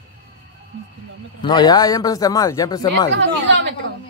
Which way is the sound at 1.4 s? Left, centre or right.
Centre.